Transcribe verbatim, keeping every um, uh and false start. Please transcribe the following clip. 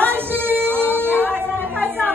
开心。拍照。